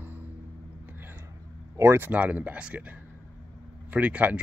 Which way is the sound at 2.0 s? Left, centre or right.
Right.